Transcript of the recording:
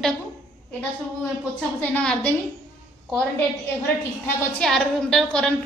ଟାକୁ ଏଇଟା ସବୁ ପୋଛା ପୋଛା ଏଇନା ମାରିଦେମି। କରେଣ୍ଟ ଏ ଘରେ ଠିକ୍ ଠାକ୍ ଅଛି, ଆର ରୁମ୍ଟାର କରେଣ୍ଟ।